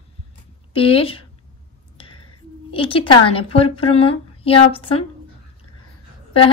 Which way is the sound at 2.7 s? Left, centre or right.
Centre.